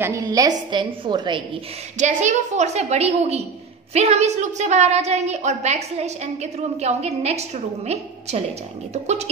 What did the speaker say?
यानी less than 4 रहेगी। जैसे ही वो 4 से बड़ी होगी फिर हम इस लूप से बाहर आ जाएंगे और back slash N के थ्रू हम क्या होंगे, नेक्स्ट रो में चले जाएंगे। तो कुछ।